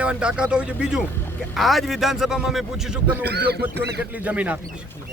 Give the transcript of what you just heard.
લેવાની તાકાત હોવી જોઈએ. બીજું કે આ જ વિધાનસભામાં મેં પૂછ્યું કે તમે ઉદ્યોગપતિઓને કેટલી જમીન આપી છે?